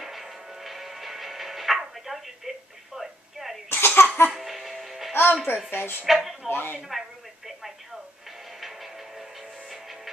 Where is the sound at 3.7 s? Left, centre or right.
Left.